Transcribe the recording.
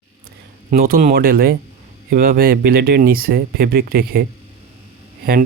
নতুন মডেলে এভাবে ব্লেডের নিচে ফেব্রিক রেখে হ্যান্ড।